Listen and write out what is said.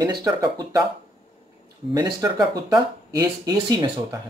Minister का कुत्ता, minister का कुत्ता एसी में सोता है।